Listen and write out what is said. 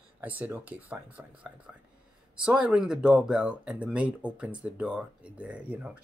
I said, okay, fine, fine, fine, fine. So I ring the doorbell and the maid opens the door. You know,